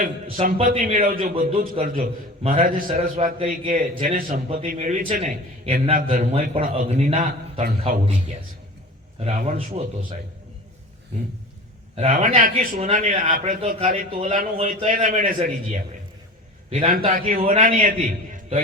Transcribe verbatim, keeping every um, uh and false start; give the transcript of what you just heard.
સંપત્તિ મેળવજો, બધું જ કરજો. મહારાજે સરસ વાત કરી કે જેને સંપત્તિ મેળવી છે ને, એમના ઘરમાં પણ અગ્નિના તણખા ઉડી ગયા છે. રાવણ શું હતો સાહેબ? હમ? રાવણને આખી સોનાની, આપણે તો ખાલી તોલાનું હોય તો એના મેળે ચડી જઈએ આપણે. પેલાને તો આખી હોનાની હતી. તો.